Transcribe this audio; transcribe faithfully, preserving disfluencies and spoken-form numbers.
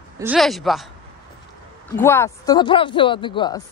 Rzeźba. Głaz, to naprawdę ładny głaz.